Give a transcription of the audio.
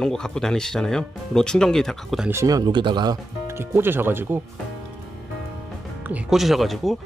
이런 거 갖고 다니시잖아요. 이런 충전기 다 갖고 다니시면 여기다가 이렇게 꽂으셔가지고.